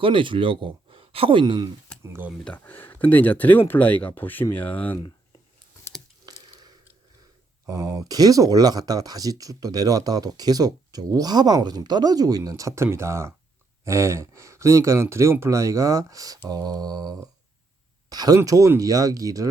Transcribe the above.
꺼내 주려고 하고 있는 겁니다. 근데 이제 드래곤플라이가 보시면 계속 올라갔다가 다시 쭉 또 내려왔다가 또 계속 우하방으로 지금 떨어지고 있는 차트입니다. 예. 그러니까는 드래곤플라이가 다른 좋은 이야기를